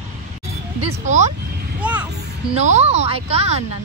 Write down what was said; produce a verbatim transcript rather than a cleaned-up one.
This phone? Yes. No, I can't.